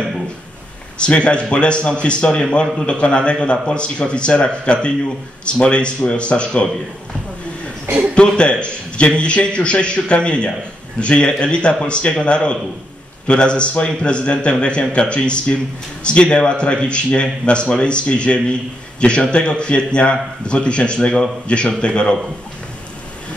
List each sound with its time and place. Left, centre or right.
0.9 s speech: left
8.1 s speech: left